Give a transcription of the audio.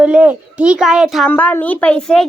ठीक आहे, थांबा, मी पैसे.